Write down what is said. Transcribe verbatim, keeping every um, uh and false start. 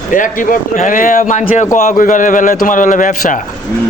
একই বছর। আরে মানুষে কোয়া কই করে বেলে তোমার বেলা ব্যবসা।